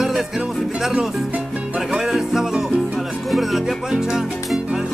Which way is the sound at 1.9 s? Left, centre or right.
Centre.